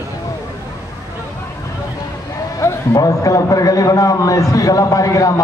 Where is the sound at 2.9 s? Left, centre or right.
Left.